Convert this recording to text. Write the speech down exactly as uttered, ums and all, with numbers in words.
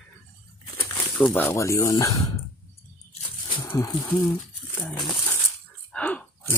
Ito, bawal yun. Tayo.